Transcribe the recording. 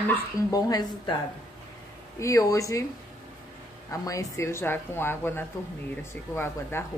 Um bom resultado. E hoje amanheceu já com água na torneira, chegou água da rua.